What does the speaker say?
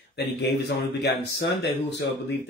That he gave his only begotten Son, that whosoever believeth